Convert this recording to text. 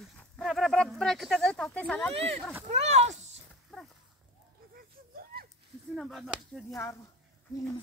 برا برا برا برا كتب تا سلام. برا. بعد ما.